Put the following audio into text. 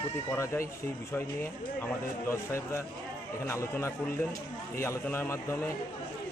ক্ষতি করা যায় সেই বিষয় নিয়ে আমাদের জজ সাহেবরা এখানে আলোচনা করলেন। এই আলোচনার মাধ্যমে।